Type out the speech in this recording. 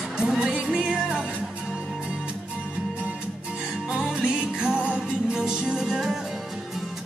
Don't wake me up. Only coffee, no sugar.